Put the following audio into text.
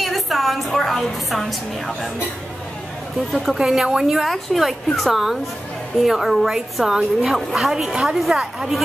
Of the songs or all of the songs from the album. These look okay. Now, when you actually like pick songs, you know, or write songs, and how do you